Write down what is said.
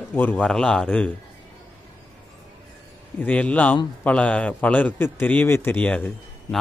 ஒரு வரலாறு. இதையெல்லாம் பலருக்கு தெரியவே தெரியாது.